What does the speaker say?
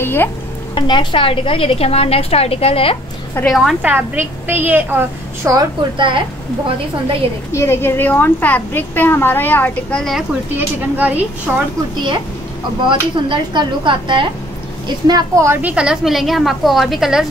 ये next article, ये देखिए हमारा नेक्स्ट आर्टिकल है रेयॉन फैब्रिक पे ये शॉर्ट कुर्ता है, बहुत ही सुंदर। ये देखिए रेयॉन फैब्रिक पे हमारा ये आर्टिकल है, कुर्ती है, चिकनकारी शॉर्ट कुर्ती है और बहुत ही सुंदर इसका लुक आता है। इसमें आपको और भी कलर्स मिलेंगे, हम आपको और भी कलर्स।